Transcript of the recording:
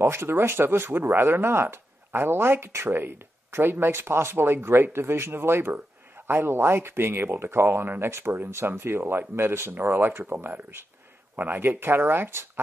Most of the rest of us would rather not. I like trade. Trade makes possible a great division of labor. I like being able to call on an expert in some field like medicine or electrical matters. When I get cataracts,